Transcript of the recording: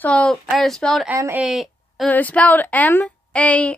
So I spelled M-A.